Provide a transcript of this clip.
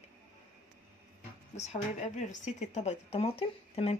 بصوا حبايب قلبي رصيت طبقه الطماطم تمام.